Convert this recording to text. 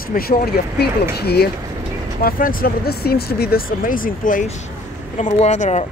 Majority of people here. My friends, this seems to be this amazing place, where there are